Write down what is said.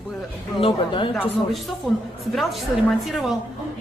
Много, да, часов? Много часов. Он собирал часы, ремонтировал.